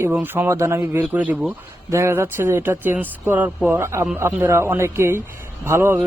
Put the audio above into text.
এবং সমাধান আমি বের করে দেব। দেখা যাচ্ছে যে এটা চেঞ্জ করার পর আপনারা অনেকেই ভালোভাবে।